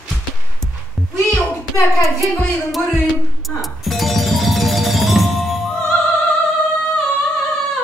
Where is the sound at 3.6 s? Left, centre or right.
Centre.